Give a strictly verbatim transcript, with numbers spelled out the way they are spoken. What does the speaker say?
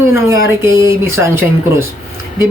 Yung nangyari kay Miss Sunshine Cruz. Di